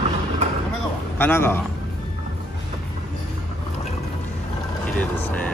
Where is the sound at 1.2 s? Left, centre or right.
Centre.